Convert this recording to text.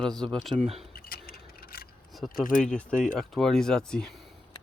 Zaraz zobaczymy, co to wyjdzie z tej aktualizacji.